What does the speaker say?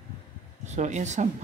So in some